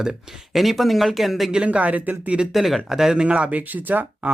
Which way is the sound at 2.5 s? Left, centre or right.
Centre.